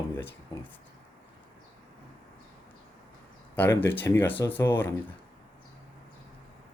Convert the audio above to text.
지금 보면. 나름대로 재미가 쏠쏠합니다.